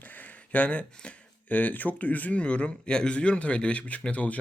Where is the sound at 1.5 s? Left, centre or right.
Left.